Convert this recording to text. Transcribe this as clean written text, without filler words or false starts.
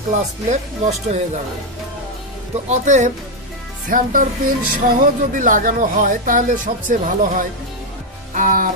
Clutch plate নষ্ট হয়ে যাবে। তো অতএব সেন্টার পিন সহ যদি লাগানো হয় তাহলে সবচেয়ে ভালো হয়। আর